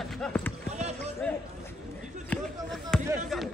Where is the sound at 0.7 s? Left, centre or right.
Right.